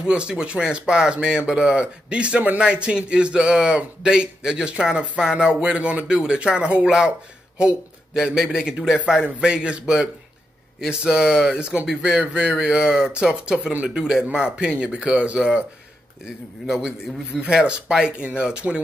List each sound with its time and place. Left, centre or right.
0.0 s a man's voice: centre
16.6 s speech: centre
18.6 s speech: centre